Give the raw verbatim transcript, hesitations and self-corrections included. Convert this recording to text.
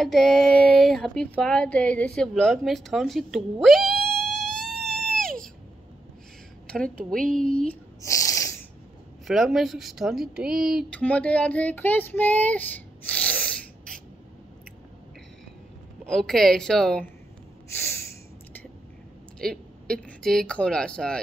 Friday, happy Friday. This is Vlogmas twenty-three. twenty-three. Vlogmas twenty-three. Two more days until Christmas. Okay, so it it did cold outside.